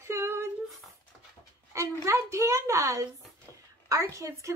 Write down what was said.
Raccoons and red pandas. Our kids can